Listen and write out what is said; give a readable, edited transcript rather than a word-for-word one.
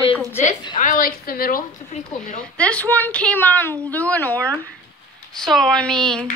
This, I like the middle. It's a pretty cool middle. This one came on Luinor. So, I mean,